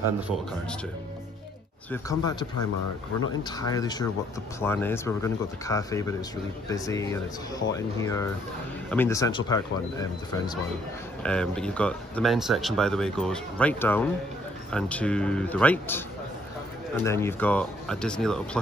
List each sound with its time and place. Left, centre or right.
1.9 s speech: centre
17.0 s speech: centre